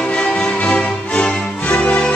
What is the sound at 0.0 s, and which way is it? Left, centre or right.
Music, centre.